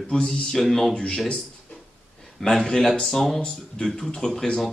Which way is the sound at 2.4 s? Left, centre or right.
Centre.